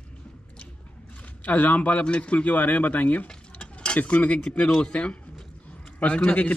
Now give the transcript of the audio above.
आज रामपाल अपने स्कूल के बारे में बताएंगे, स्कूल में कितने दोस्त हैं और स्कूल में।